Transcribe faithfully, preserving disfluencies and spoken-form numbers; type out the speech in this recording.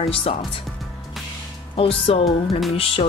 Very soft. Also, let me show.